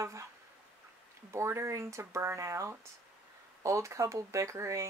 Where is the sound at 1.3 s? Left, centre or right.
Right.